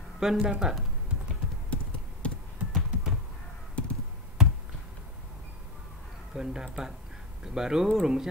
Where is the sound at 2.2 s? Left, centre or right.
Left.